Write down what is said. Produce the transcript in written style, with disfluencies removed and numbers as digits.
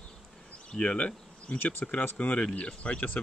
Ele încep să crească în relief. Aici se